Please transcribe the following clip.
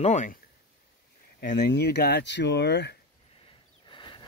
Annoying. And then you got your